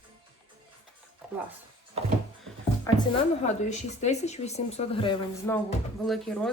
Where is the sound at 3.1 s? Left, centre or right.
Left.